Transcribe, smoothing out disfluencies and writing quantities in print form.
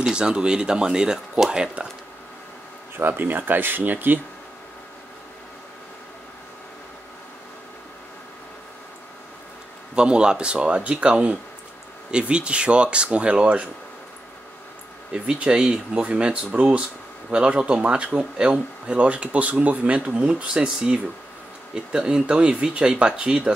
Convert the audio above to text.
Utilizando ele da maneira correta. Deixa eu abrir minha caixinha aqui. Vamos lá, pessoal. A dica 1: evite choques com o relógio. Evite aí movimentos bruscos. O relógio automático é um relógio que possui um movimento muito sensível. Então evite aí batidas.